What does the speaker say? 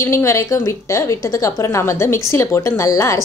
Evening வரைக்கும் விட்டதுக்கு அப்புறம் நான் வந்து மிக்சியில் போட்டு நல்லா அரைச்சி.